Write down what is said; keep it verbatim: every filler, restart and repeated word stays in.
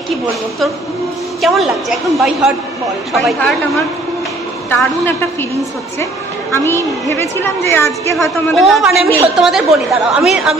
কি বলবো, তোর কেমন লাগছে একদম বাই হার্ট বল সবাই। হার্ট আমার খুব দারুণ একটা ফিলিংস হচ্ছে। আমি ভেবেছিলাম যে আজকে হয়তো আমাদের ও মানে আমি তোমাদের বলি, দাঁড়াও, আমি আমি।